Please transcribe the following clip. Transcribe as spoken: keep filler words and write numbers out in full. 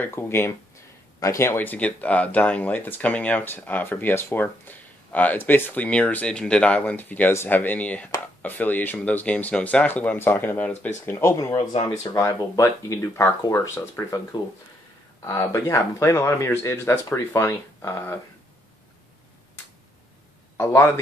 Cool game. I can't wait to get uh, Dying Light that's coming out uh, for P S four. Uh, it's basically Mirror's Edge and Dead Island. If you guys have any affiliation with those games, you know exactly what I'm talking about. It's basically an open world zombie survival, but you can do parkour, so it's pretty fucking cool. Uh, but yeah, I've been playing a lot of Mirror's Edge. That's pretty funny. Uh, a lot of the